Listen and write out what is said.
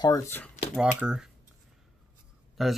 Parts rocker. That is